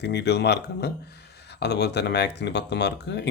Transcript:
20 മാർക്കാണ്. അതുപോലെ തന്നെ മാത്സിന് 10 മാർക്ക്.